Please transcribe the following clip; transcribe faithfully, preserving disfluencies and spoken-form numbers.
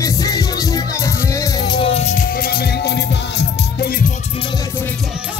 See you do that level. When my man on the bar, when we hot, we no like for the talk.